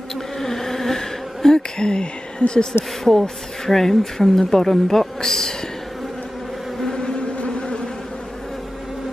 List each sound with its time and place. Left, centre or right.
0.4 s insect: centre
3.0 s speech: centre
6.8 s insect: centre